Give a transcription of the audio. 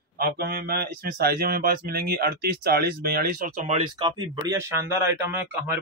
आपको मैं इसमें साइजें हमारे पास मिलेंगी 38, 40, 42 और 44। काफी बढ़िया शानदार आइटम है हमारे।